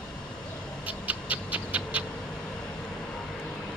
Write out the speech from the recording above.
(no speech)